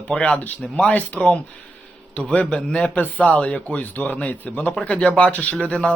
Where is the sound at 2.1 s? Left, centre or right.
Left.